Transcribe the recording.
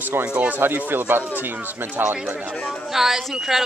Scoring goals, how do you feel about the team's mentality right now? No, it's incredible.